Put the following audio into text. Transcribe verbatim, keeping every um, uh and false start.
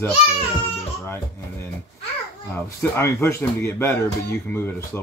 Up there a little bit, right? And then, uh, still, I mean, push them to get better, but you can move at a slower.